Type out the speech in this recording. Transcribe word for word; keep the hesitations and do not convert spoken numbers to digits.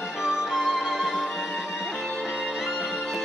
(no speech)